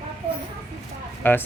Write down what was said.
เออ